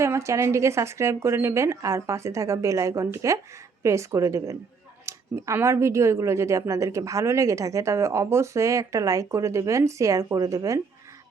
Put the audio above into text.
আমার চ্যানেলটিকে সাবস্ক্রাইব করে নেবেন আর পাশে থাকা বেল আইকনটিকে প্রেস করে দেবেন। আমার ভিডিওগুলো যদি আপনাদেরকে ভালো লেগে থাকে তবে অবশ্যই একটা লাইক করে দেবেন, শেয়ার করে দেবেন।